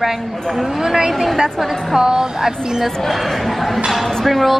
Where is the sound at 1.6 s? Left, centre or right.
Centre.